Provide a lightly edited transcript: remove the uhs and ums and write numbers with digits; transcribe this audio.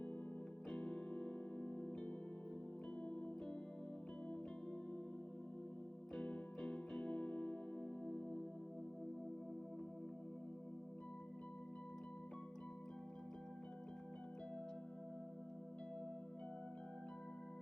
(no speech)